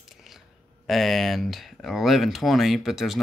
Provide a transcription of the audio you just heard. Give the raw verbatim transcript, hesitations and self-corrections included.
And eleven twenty, but there's no.